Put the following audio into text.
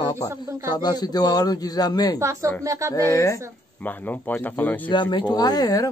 Rapaz, sabe se deu uma hora não diz amém. Passou por minha cabeça. Mas não pode estar falando esse tipo de coisa. Já era.